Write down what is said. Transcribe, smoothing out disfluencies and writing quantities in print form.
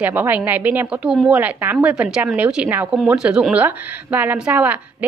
Thẻ bảo hành này bên em có thu mua lại 80% nếu chị nào không muốn sử dụng nữa. Và làm sao ạ?